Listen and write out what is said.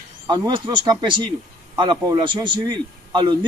A nuestros campesinos, a la población civil, a los niños.